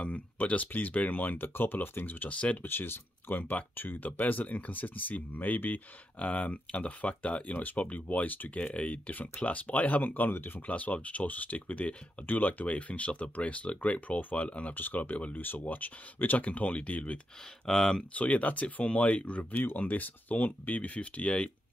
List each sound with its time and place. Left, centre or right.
0.0 s speech: left
2.6 s speech: left
10.7 s speech: left
14.7 s speech: left
17.6 s speech: centre
18.1 s speech: left
19.5 s speech: left